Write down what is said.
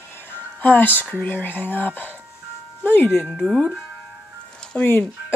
I screwed everything up. No, you didn't, dude. I mean,